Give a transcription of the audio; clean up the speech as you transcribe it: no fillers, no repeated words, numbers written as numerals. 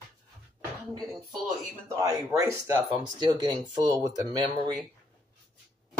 I'm getting full. Even though I erase stuff, I'm still getting full with the memory.